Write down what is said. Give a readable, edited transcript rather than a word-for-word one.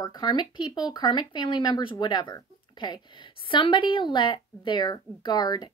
Karmic people, karmic family members, whatever. Okay. Somebody let their guard